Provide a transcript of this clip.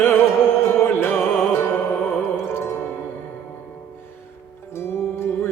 Гуляти.